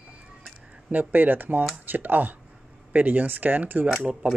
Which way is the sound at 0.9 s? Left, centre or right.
Right.